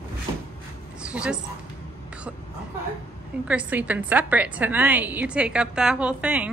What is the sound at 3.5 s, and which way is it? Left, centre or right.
A woman's voice, centre.